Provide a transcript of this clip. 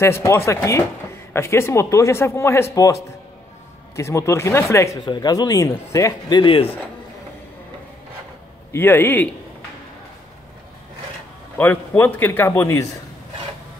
Resposta aqui, acho que esse motor já serve como uma resposta. Porque esse motor aqui não é flex, pessoal, é gasolina, certo? Beleza. E aí, olha o quanto que ele carboniza.